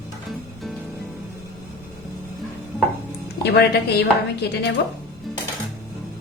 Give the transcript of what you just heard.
এবার এটাকে এইভাবে আমি কেটে নেব।